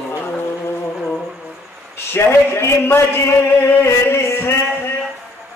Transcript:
शह की मजलिस है।